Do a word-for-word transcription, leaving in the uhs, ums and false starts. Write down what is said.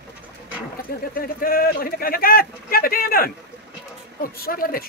Get the gun, get the gun, get the gun, get the damn gun! Oh, sloppy like a bitch.